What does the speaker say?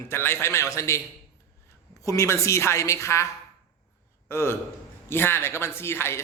จะไล่ไฟใหม่ว่าฉันดิ คุณมีบัญชีไทยไหมคะ เออ อีห่าไหนก็บัญชีไทย